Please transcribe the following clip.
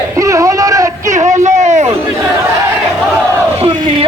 কি হলো রে, কি হলো? সুন্নি।